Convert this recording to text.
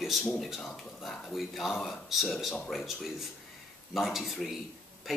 A small example of that. Our service operates with 93